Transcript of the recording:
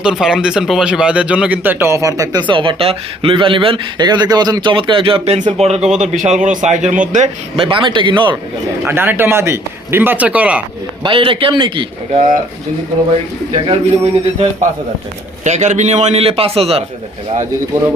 নতুন ফার্ম দিয়েছেন প্রবাসী ভাইদের জন্য কিন্তু একটা অফার থাকতেছে, অফারটা লুইফা নেবেন। এখানে দেখতে পাচ্ছেন চমৎকার একজোড়া পেন্সিল পডার কবুতর, বিশাল বড় সাইজের মধ্যে। ভাই বামেরটা কি নর আর ডানেরটা মাদি, ডিম বাচ্চা করা। ভাই এটা কেমনে কি? এটা যদি কোনো ভাই টাকার বিনিময়ে নিতে চায় 5000 টাকা। টাকার বিনিময় নিলে 5000। 5000 টাকা। আর যদি কোনো